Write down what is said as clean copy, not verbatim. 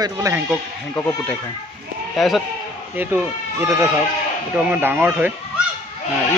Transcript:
এইটো বোলে হেংককৰ পুতেক হয়। তাৰপিছত এইটো এটা চাওক, এইটো অকণমান ডাঙৰ হয়। ই।